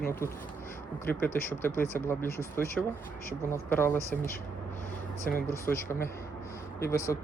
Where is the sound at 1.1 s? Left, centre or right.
Centre.